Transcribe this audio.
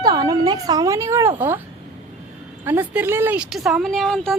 ನಮ್ಮ ಮನ್ಯಾಗ ಸಾಮಾನ್ಯಗಳು ಅನ್ನಿಸ್ತಿರ್ಲಿಲ್ಲ ಇಷ್ಟು ಸಾಮಾನ್ಯ ಅಂತ.